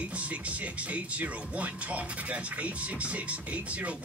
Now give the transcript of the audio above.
866-801-TALK. That's 866-801.